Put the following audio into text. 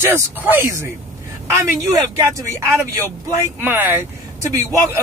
Just crazy. I mean, you have got to be out of your blank mind to be walking.